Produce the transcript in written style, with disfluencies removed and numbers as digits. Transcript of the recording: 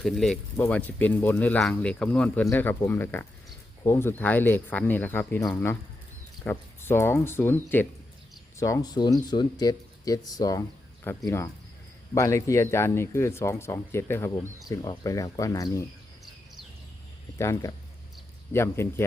ขึ้นเลขบ่ว่าจะเป็นบนหรือล่างเลขคำนวณเพิ่นได้อครับผมแล้วก็โค้งสุดท้ายเลขฝันนี่แหละครับ พี่น้องเนาะ ครับ207 200772ครับพี่น้อง บ้านเลขที่อาจารย์นี่คือ227ด้วยครับผมซึ่งออกไปแล้วก็นานี้ อาจารย์กับ ย่ำแข